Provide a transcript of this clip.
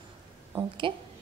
Okay.